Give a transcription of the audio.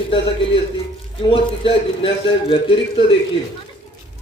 जिज्ञासा केली असती किंवा तिच्या जिज्ञासेव्यतिरिक्त देखील.